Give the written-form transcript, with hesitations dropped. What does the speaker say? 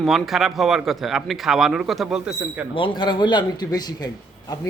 মন খারাপ হওয়ার কথা, আপনি খাওয়ানোর কথা বলতেছেন কেন? মন খারাপ হইলে আমি একটু বেশি খাই। আপনি।